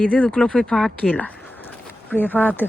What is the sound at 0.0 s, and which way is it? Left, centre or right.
Speech, centre.